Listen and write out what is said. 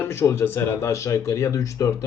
Olacağız herhalde aşağı yukarı ya da 3-4.